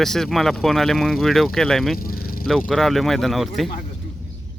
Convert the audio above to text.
तसेच मला फोन आले, मग व्हिडिओ केलाय मी. लवकर आलोय मैदानावरती.